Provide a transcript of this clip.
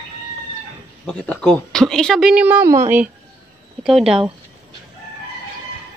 Bakit ako? Eh, sabi ni Mama eh. Ikaw daw.